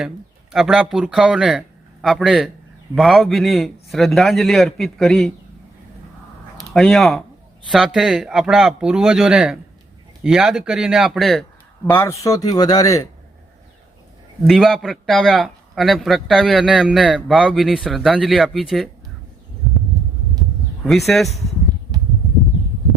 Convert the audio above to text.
આપણા પુરખાઓને આપણે ભાવભીની શ્રદ્ધાંજલિ અર્પિત કરી. અહીંયા સાથે આપણા પૂર્વજોને યાદ કરીને આપણે 1200થી વધારે દીવા પ્રગટાવ્યા અને પ્રગટાવી અને એમને ભાવભીની શ્રદ્ધાંજલિ આપી છે. વિશેષ.